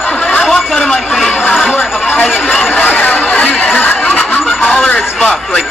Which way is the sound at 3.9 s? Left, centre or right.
Left.